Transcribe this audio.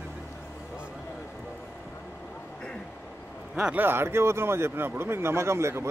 అట్లా ఆడికే పోతున్నామని చెప్పినప్పుడు మీకు నమ్మకం లేకపోతే.